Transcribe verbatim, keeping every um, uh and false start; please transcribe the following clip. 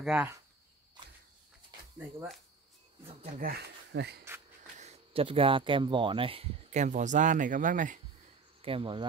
Gà đây các bác, dòng chặt gà này, chặt gà kèm vỏ này, kèm vỏ da này các bác này, kèm vỏ da.